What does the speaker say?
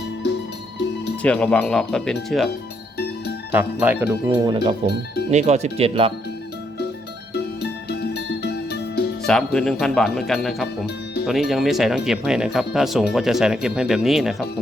เชือกระวังหลอกก็เป็นเชือก ถักลายกระดูกงูนะครับผมนี่ก็ 17 หลัก3 ผืน 1,000 บาทเหมือนกันนะครับผมตัวนี้ยังไม่ใส่รังเก็บให้นะครับ ถ้าส่งก็จะใส่รังเก็บให้แบบนี้นะครับผม